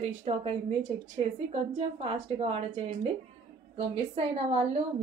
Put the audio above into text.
Restock అయింది, check చేసి కొంచెం ఫాస్ట్గా ఆర్డర్ చేయండి. సో మిస్ అయిన వాళ్ళు.